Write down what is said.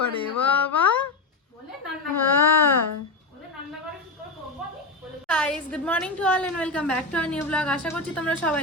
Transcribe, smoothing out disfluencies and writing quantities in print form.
ওরে বাবা, হ্যাঁ। Guys, good morning to all and welcome back to our new vlog. আশা করছি তোমরা সবাই